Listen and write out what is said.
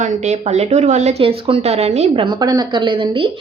అంటే పల్లెటూరు వాళ్ళే చేసుకుంటారని భ్రమపడనక్కర్లేదండి.